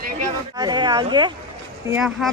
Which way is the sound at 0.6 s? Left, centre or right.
Centre.